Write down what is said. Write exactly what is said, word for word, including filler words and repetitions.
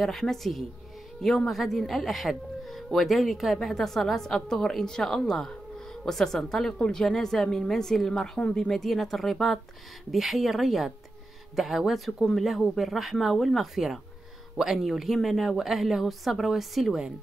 برحمته يوم غد الأحد، وذلك بعد صلاة الظهر إن شاء الله. وستنطلق الجنازة من منزل المرحوم بمدينة الرباط بحي الرياض. دعواتكم له بالرحمة والمغفرة، وأن يلهمنا وأهله الصبر والسلوان.